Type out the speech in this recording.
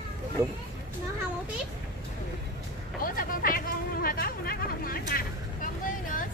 Đúng. Nó không tiếp. Ủa sao con pha con hồi tối con nói con không mở mà. Con mới nữa.